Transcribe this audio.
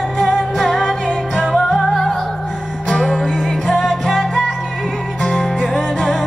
何かを追いかけたい。